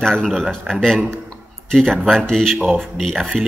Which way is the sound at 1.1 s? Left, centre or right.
Centre.